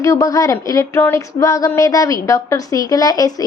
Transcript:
ഉപഹാരം ഇലക്ട്രോണിക്സ് വിഭാഗം മേധാവി ഡോക്ടർ ശ്രീകല എസ്.